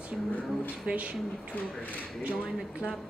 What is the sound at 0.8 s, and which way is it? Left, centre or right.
Speech, right.